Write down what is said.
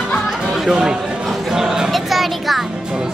Show me. It's already gone.